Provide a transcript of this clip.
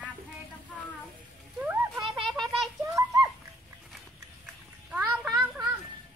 Chú, phê phê phê phê chú. Không không không.